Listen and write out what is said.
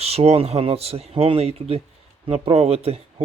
Шланга на це. Головне її туди направити.